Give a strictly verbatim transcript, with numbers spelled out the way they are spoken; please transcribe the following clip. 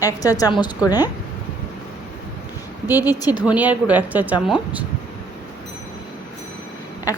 এক চা চামচ করে। দিয়ে দিচ্ছি ধনিয়ার গুঁড়ো এক চা চামচ।